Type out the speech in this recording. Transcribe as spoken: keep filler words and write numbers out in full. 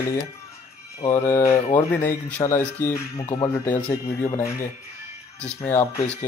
लिए। और और भी नई इंशाल्लाह इसकी मुकम्मल डिटेल से एक वीडियो बनाएंगे जिसमें आपको इसके।